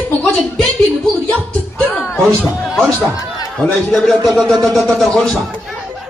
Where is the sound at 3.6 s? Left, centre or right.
Centre.